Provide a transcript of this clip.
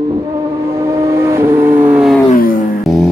(no speech)